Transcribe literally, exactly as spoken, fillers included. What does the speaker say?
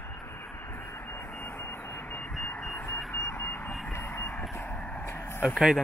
Okay then.